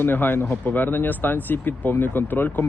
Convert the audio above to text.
Негайного повернення станції під повний контроль.